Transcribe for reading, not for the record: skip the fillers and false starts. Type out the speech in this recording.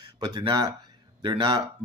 But they're not.